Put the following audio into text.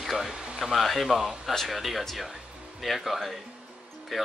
具。咁啊，希望啊，除咗呢個之外，呢一個係。